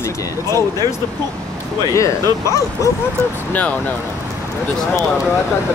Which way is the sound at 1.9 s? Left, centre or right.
Left.